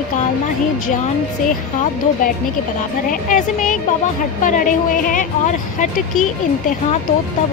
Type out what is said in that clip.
निकालना ही जान से हाथ धो बैठने के बराबर है। ऐसे में एक बाबा हट पर अड़े हुए हैं और हट की इंतहा तो तब।